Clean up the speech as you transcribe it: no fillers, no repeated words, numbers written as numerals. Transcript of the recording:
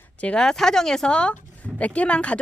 제가 사정해서 몇 개만 가져.